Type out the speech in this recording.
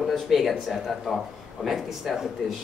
És még egyszer, tehát a megtiszteltetés.